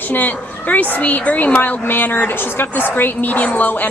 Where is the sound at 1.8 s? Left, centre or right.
Left.